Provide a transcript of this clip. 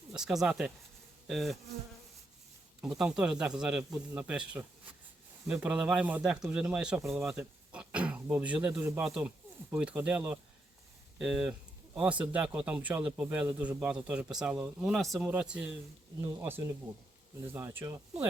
Сказати, бо там теж дехто зараз буде напише, що ми проливаємо, а дехто вже не має що проливати. Бо бджоли дуже багато повідходило. Оси декого там бджоли побили, дуже багато теж писало. Ну, у нас в цьому році, ну, осів не було. Не знаю чого. Ну,